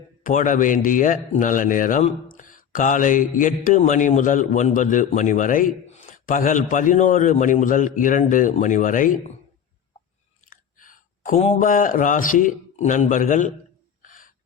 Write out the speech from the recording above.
போட வேண்டிய நல்ல நேரம் காலை 8 மணி முதல் 9 மணி வரை, பகல் 11 மணி முதல் 2 மணி வரை. கும்ப ராசி நண்பர்கள்.